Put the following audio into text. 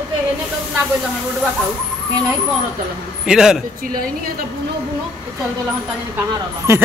हेने कहू ना गइल हन रोडवा कहू हेने ही पौरत हन। इधर। तो चिलैनी है तो बुनो बुनो तो चल देल हन, तनी कहाँ रहल।